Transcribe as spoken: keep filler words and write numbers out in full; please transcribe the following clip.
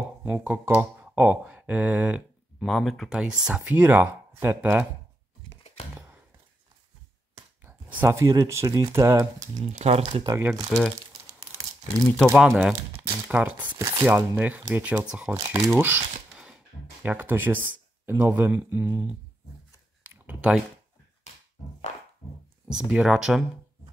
Moukoko. O, yy, mamy tutaj Safira Pepe. Safiry, czyli te karty tak jakby limitowane kart specjalnych. Wiecie, o co chodzi już. Jak ktoś jest nowym tutaj zbieraczem.